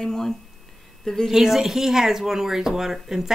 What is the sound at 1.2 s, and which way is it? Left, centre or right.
Speech, centre.